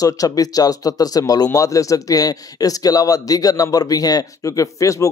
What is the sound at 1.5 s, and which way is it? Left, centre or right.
A man's voice, left.